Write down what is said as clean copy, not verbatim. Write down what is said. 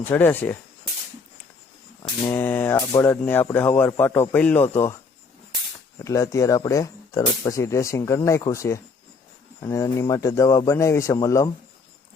ચડે છે. અને આ બળદને આપણે હવાર પાટો પહેલો હતો, એટલે અત્યારે આપણે તરત પછી ડ્રેસિંગ કરી નાખ્યું છે અને એની માટે દવા બનાવી છે મલમ.